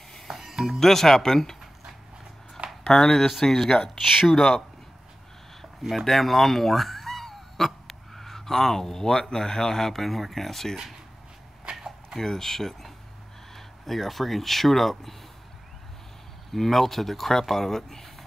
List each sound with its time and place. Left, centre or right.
0.3 s speech: centre
0.7 s speech: centre
2.8 s speech: centre
4.0 s speech: centre
4.4 s speech: centre
5.6 s speech: centre
12.2 s speech: centre
16.5 s speech: centre